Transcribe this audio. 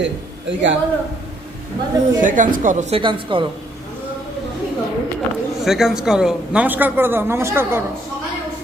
এদিকে সেকেন্ডস করো, সেকেন্ডস করো, সেকেন্ডস করো, নমস্কার করে দাও, নমস্কার করো।